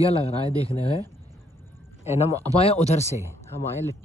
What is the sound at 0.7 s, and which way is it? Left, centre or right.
Speech, centre.